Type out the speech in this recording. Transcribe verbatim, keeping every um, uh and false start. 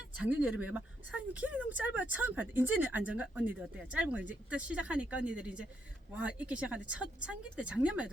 작년 여름에 막 사장님 길이 너무 짧아요. 처음 팔 때. 이제는 안전가 언니들 어때요? 짧은 거 이제 입다 시작하니까 언니들이 이제 와 입기 시작하는데 첫 창기 때 작년만 해도.